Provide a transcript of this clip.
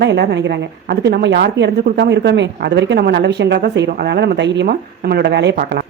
தான் எல்லாரும் நினைக்கிறாங்க. அதுக்கு நம்ம யாருக்கும் இடைஞ்சல் கொடுக்காம இருக்கிறோமே, அது வரைக்கும் நம்ம நல்ல விஷயங்களை தான் செய்கிறோம். அதனால நம்ம தைரியமாக நம்மளோட வேலையை பார்க்கலாம்.